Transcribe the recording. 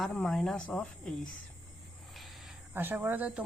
R minus of H. আশা করা যায়।